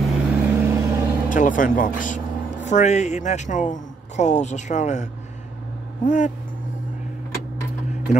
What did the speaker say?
Telephone box. Free national calls Australia. What? You know